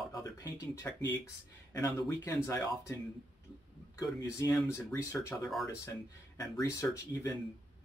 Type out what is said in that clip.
Other painting techniques. And on the weekends, I often go to museums and research other artists and research even